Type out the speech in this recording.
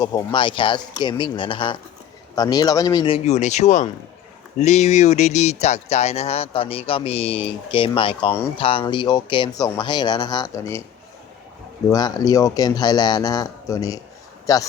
กับผม MyCast Gaming แล้วนะฮะ ตอนนี้เราก็จะมีอยู่ในช่วง รีวิวดีๆ จากใจนะฮะ ตอนนี้ก็มีเกมใหม่ของทาง Leo Game ส่งมาให้แล้วนะฮะ ตัวนี้ ดูฮะ Leo Game Thailand นะฮะ ตัวนี้จัด